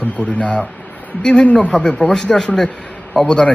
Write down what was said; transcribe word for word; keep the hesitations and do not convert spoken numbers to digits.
করি না। বিভিন্নভাবে প্রবাসীদের আসলে অবদান।